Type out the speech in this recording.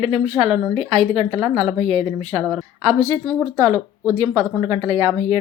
నిమిషాల నుండి 5 గంటల 45 నిమిషాల వరకు. అభిజిత్ ముహూర్తాలు ఉదయం 11 గంటల 57.